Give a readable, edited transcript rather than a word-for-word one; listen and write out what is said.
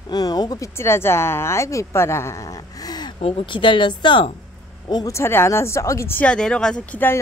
응, 오구 빗질하자. 아이고 이뻐라. 오구 기다렸어? 오구 차례 안 와서 저기 지하 내려가서 기다려.